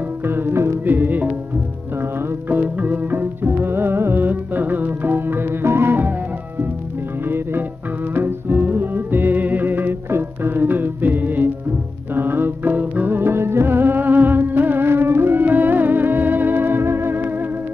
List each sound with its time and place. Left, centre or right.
0.3 s music: right
0.8 s music: right
2.5 s music: right
7.2 s music: right